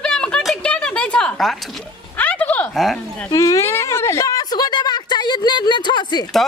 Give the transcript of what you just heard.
रुपया में कते केटा दै छ? 8 गो। 8 गो? हां। 10 गो देबाक चाहिए, इतने इतने छ से। त।